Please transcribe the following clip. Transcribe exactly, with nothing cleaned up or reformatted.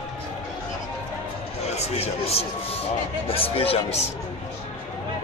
Ne sviđa mi se. Ne sviđa mi se.